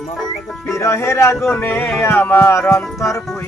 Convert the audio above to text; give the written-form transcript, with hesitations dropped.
বিরহের আগুনে আমার অন্তর।